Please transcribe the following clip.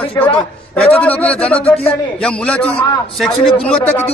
शिकवतो. याच्यातून आपल्याला जाणवतं की या मुलाची शैक्षणिक गुणवत्ता किती.